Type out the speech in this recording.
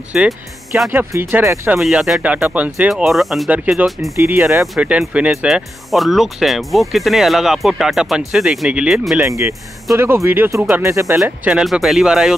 से क्या क्या फीचर एक्स्ट्रा मिल जाते हैं टाटा पंच से, और अंदर के जो इंटीरियर है, fit and finish है और लुक्स हैं, वो कितने अलग आपको टाटा पंच से देखने के लिए मिलेंगे। तो देखो, वीडियो शुरू करने से पहले चैनल पे पहली बार आए हो।